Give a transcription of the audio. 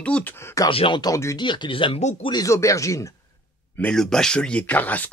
Doute, car j'ai entendu dire qu'ils aiment beaucoup les aubergines. Mais le bachelier Carrasco.